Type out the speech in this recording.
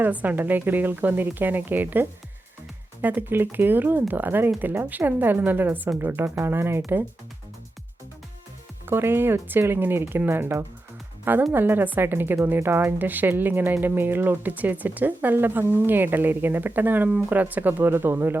രസമുണ്ടല്ലേ കിളികൾക്ക് വന്നിരിക്കാനൊക്കെ ആയിട്ട്. അതിനകത്ത് കിളി കയറുമോ എന്തോ അതറിയത്തില്ല, പക്ഷെ എന്തായാലും നല്ല രസമുണ്ട് കേട്ടോ കാണാനായിട്ട്. കുറേ ഒച്ചുകളിങ്ങനെ ഇരിക്കുന്നുണ്ടോ, അതും നല്ല രസമായിട്ട് എനിക്ക് തോന്നി കേട്ടോ. അതിന്റെ ഷെല്ലിങ്ങനെ അതിന്റെ മുകളിൽ ഒട്ടിച്ച് വെച്ചിട്ട് നല്ല ഭംഗിയായിട്ടല്ലേ ഇരിക്കുന്നത്. പെട്ടെന്ന് കാണുമ്പോൾ നമുക്കൊരു ഒച്ചൊക്കെ പോലെ തോന്നുമല്ലോ.